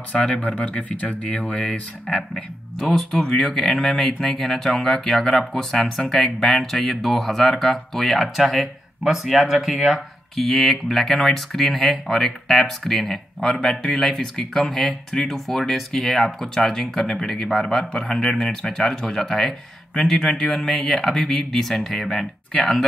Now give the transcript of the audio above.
सारे भर भर के फीचर्स दिए हुए हैं इस ऐप में। दोस्तों वीडियो के एंड में मैं इतना ही कहना चाहूँगा कि अगर आपको सैमसंग का एक बैंड चाहिए 2000 का तो ये अच्छा है। बस याद रखिएगा कि ये एक black and white screen है और एक टैप स्क्रीन है और बैटरी लाइफ इसकी कम है, 3 to 4 days की है। आपको चार्जिंग करने पड़ेगी बार बार, पर 100 मिनट्स में चार्ज हो जाता है। 2021 में ये अभी भी डिसेंट है ये बैंड। इसके अंदर।